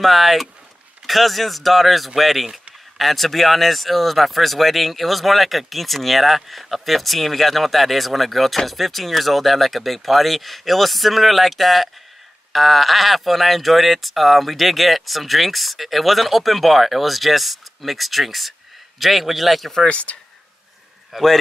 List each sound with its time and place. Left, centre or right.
0.0 s speech: centre
19.9 s speech: left
21.1 s speech: centre